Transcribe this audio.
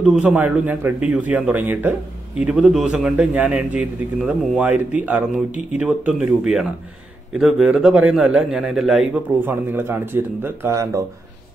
ദിവസമായുള്ളൂ ഞാൻ credit use ചെയ്യാൻ തുടങ്ങിയിട്ട്. 20 ദിവസം കൊണ്ട് ഞാൻ ഏൺ ചെയ്തിരിക്കുന്നത് 3621 രൂപയാണ്. ഇത് വെറുതെ പറയുന്നതല്ല, ഞാൻ അതിന്റെ ലൈവ് പ്രൂഫാണ് നിങ്ങളെ കാണിച്ചു തരുന്നത്. കണ്ടോ?